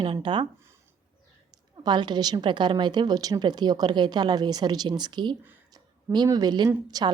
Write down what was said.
అంట. వాళ్ళ ట్రెడిషన్ ప్రకారం అయితే వచ్చిన ప్రతి ఒక్కరికి అయితే అలా వేశారు జెంట్స్కి. మేము వెళ్ళిన చాలా.